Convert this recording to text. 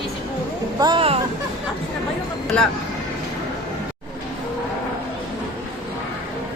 Siguro. Ba? Wala.